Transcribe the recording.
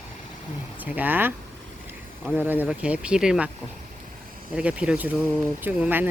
네, 제가 오늘은 이렇게 비를 맞고 이렇게 비를 주룩 쭉.